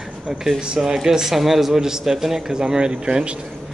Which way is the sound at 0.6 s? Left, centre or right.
Right.